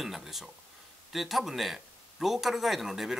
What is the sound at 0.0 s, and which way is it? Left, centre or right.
Speech, centre.